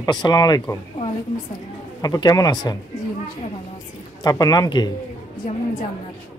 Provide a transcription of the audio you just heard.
আসসালামু আলাইকুম। ওয়ালাইকুম আসসালাম। আপু কেমন আছেন? জি ইনশাআল্লাহ ভালো আছি। তারপর নাম কি? যেমন জান্নাত।